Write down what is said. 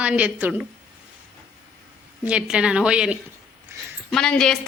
అని చెప్తుండు. ఎట్లనైనా పోయని మనం చేస్తే.